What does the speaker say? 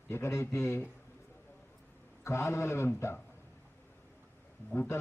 ఎక్కడైతే కాలువల వెంట గుట్టల.